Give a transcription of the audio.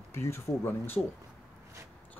Beautiful running saw. It's